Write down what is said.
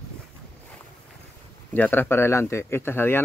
De atrás para adelante, esta es la diana.